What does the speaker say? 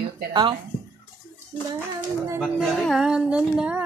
Aw. La la la la la.